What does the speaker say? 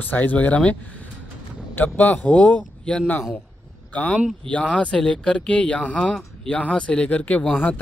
Size वगैरह में डब्बा हो या ना हो, काम यहाँ से लेकर के यहाँ, यहाँ से लेकर के वहाँ।